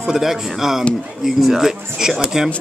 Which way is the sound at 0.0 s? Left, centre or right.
Centre.